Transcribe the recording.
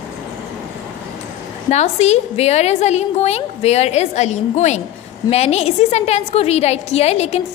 Now see, where is Aleem going? Where is Aleem going? मैंने इसी sentence को rewrite किया है, लेकिन।